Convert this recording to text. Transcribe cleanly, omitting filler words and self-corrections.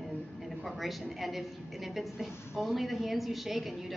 in a corporation. And if it's only the hands you shake and you